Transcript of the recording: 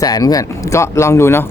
สนเพื่อนก็ลองดูเนาะ